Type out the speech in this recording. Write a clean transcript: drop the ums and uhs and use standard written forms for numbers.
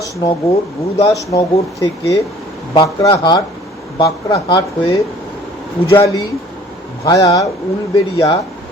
নগর, গুরুদাসনগর থেকে বাখরাহাট, বাখরাহাট হয়ে পূজালি ভায়া উলুবেড়িয়া।